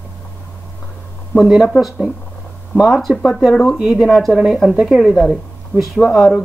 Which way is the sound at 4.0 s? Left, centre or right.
Centre.